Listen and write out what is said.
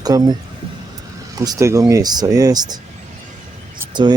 Szukamy pustego miejsca. Jest. To